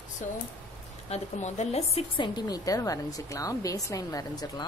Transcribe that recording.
So அதுக்கு முதல்ல 6 centimetre வரைஞ்சிக்கலாம், base line வரைஞ்சிடலாம்.